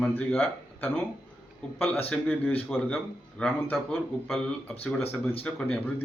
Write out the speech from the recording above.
మంత్రిగా తను ఉప్పల్ అసెంబ్లీ నియోజకవర్గం రామంతాపూర్, ఉప్పల్, హబ్సిగూడ సంబంధించిన కొన్ని అభివృద్ధి.